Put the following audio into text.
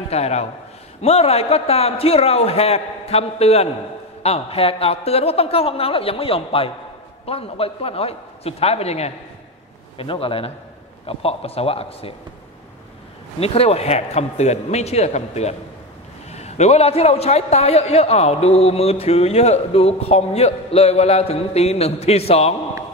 กายเรา เมื่อไหร่ก็ตามที่เราแหกคำเตือนอ้าวแหกอ้าวเตือนว่าต้องเข้าห้องน้ำแล้วยังไม่ยอมไป กลั้นเอาไว้กลั้นเอาไว้สุดท้ายเป็นยังไง เป็นโรคอะไรนะกระเพาะปัสสาวะอักเสบ นี่เขาเรียกว่าแหกคำเตือนไม่เชื่อคำเตือน หรือเวลาที่เราใช้ตาเยอะๆอ้าวดูมือถือเยอะดูคอมเยอะเลยเวลาถึงตีหนึ่งตีสอง